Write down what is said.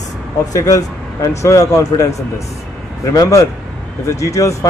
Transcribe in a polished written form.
Obstacles and show your confidence in this. Remember, if the GTOs